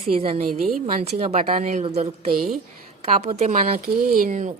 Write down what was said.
Season ఇది, మంచిగా బఠానీలు దొరుకుతాయి. కాకపోతే మనకి.